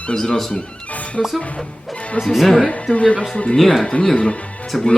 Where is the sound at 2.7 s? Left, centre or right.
Left.